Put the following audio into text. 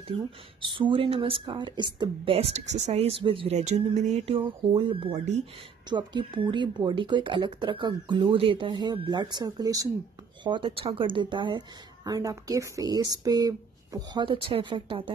हूँ। Surya Namaskar is the best exercise which rejuvenate your whole body, जो आपकी पूरी बॉडी को एक अलग तरह का ग्लो देता है, ब्लड सर्कुलेशन बहुत अच्छा कर देता है एंड आपके फेस पे बहुत अच्छा इफेक्ट आता है।